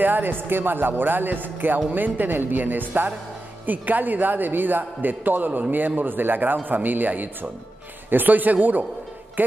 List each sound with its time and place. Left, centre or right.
0.0 s a man's voice: right